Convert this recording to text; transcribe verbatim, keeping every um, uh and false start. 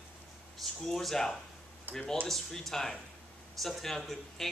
School is out. We have all this free time. Something I could hang.